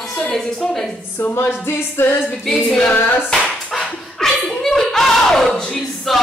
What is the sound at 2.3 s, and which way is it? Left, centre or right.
A capella, centre.